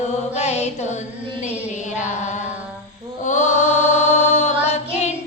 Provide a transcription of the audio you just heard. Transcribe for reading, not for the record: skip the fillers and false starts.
పలుగైతుందిరా. ఓ.